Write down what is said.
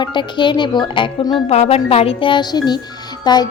খেয়ে নেব। এখনও বাবান বাড়িতে আসেনি, তাই।